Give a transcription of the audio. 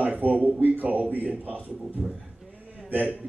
For what we call the impossible prayer. That